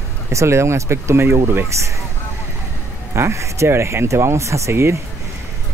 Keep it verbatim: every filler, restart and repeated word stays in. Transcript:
Eso le da un aspecto medio urbex. Ah, chévere, gente, vamos a seguir.